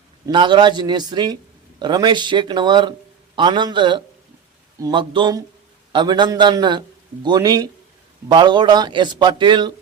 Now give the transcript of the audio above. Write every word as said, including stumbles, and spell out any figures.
Nagaraj Nesri, Ramesh Shekhnavar, Anand Magdum, Abhinandan Goni, Balagouda S Patil.